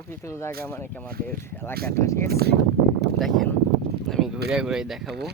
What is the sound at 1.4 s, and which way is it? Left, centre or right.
Speech, left.